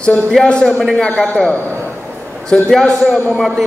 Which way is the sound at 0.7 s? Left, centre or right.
Centre.